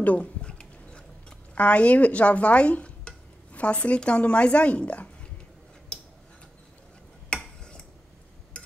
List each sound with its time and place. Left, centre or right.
0.0 s speech: left
0.4 s a sound: centre
1.5 s speech: left
5.9 s tick-tock: centre
7.3 s tick-tock: centre